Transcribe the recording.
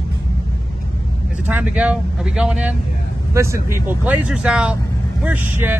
Is it time to go? Are we going in? Yeah. Listen, people, Glazer's out. We're shit.